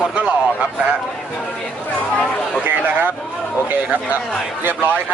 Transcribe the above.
คนก็หล่อครับนะฮะ โอเคนะครับ โอเคครับเรียบร้อยครับ